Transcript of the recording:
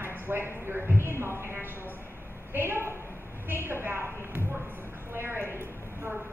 What European multinationals, they don't think about the importance of clarity for